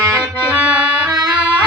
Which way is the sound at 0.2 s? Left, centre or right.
Centre.